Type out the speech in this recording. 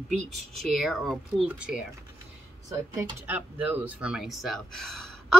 Beach chair or a pool chair. So I picked up those for myself.